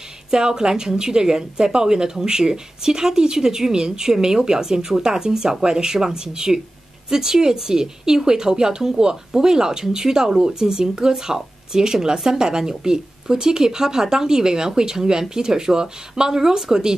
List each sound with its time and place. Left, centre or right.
0.3 s a woman's voice: centre